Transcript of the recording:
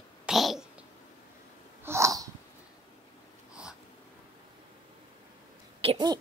Get me.